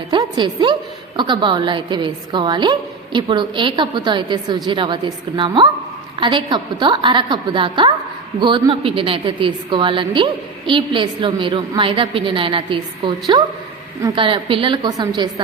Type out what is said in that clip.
అయితే చేసి ఒక బౌల్లో అయితే వేసుకోవాలి. ఇప్పుడు ఏ కప్పుతో అయితే సూజీ రవ్వ తీసుకున్నామో అదే కప్పుతో అరకప్పు దాకా గోధుమ పిండిని అయితే తీసుకోవాలండి. ఈ ప్లేస్లో మీరు మైదా పిండినైనా తీసుకోవచ్చు. ఇంకా పిల్లల కోసం చేస్తాం.